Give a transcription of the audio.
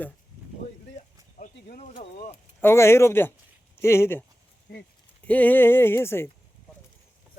अहो का, हे रोप द्या, हे हे द्या, हे हे हे हे साहेब.